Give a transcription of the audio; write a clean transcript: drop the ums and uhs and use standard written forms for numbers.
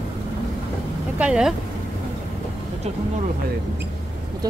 헷갈려요? 저쪽 통로를 가야 되겠는데? 저쪽.